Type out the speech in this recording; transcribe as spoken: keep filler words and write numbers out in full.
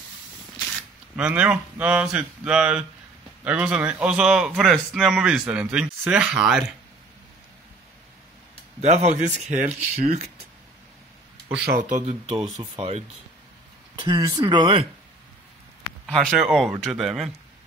Men jo, da sitter det er, det er god sending. Og så forresten, jeg må vise dere en ting. Se her. Det er faktisk helt sjukt. Og shout-out to Dose of Fight. Tusen kroner! Her ser jeg over til Emil.